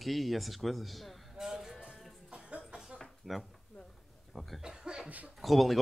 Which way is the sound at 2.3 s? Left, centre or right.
Right.